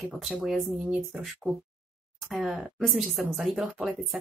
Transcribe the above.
potřebuje změnit trošku. Myslím, že se mu zalíbilo v politice.